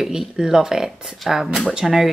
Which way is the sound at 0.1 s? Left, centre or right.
Right.